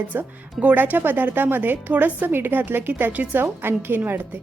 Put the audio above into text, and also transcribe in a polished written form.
गोडाच्या पदार्थामध्ये थोडंसं मीठ घातलं की त्याची चव आणखीन वाढते.